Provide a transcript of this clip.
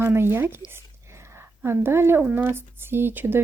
Якість. А далі у нас ці чудові.